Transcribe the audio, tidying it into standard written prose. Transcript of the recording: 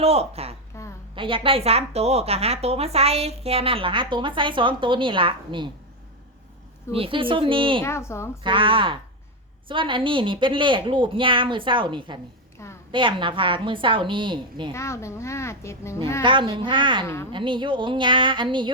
โลภค่ะ ค่ะ ก็อยากได้สามตัวก็หาตัวมาใส่แค่นั้นล่ะหาตัวมาใส่สองตัวนี่ละนี่ นี่คือซุ่มนี้ 924 ค่ะ ส่วนอันนี้นี่เป็นเลขรูปยามือเศร้านี่ค่ะนี่ ค่ะ แต้มหน้าผากมือเศร้านี่เนี่ย 915 715 เนี่ย915นี่ อันนี้อยู่องค์ยาอันนี้อยู่